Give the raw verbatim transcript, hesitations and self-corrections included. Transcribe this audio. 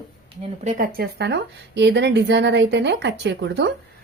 నేను ఇప్పుడే కట్ చేస్తాను. ఏదైనా డిజైనర్ అయితేనే కట్ చేయకూడదు.